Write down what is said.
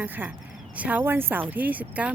ค่ะ เช้าวันเสาร์ที่ 29